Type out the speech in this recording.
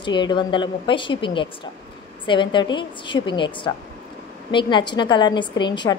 730 shipping extra, 730 shipping extra. మీకు నచ్చిన కలర్ని స్క్రీన్ షాట్.